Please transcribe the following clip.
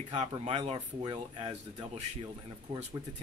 Copper Mylar foil as the double shield, and of course with the